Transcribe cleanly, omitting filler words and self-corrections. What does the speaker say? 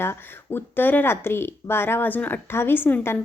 उत्तर रात्री 12 वाजून 28 मिनिटां.